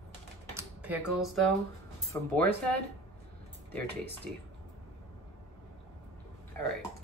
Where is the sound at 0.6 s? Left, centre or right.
Centre.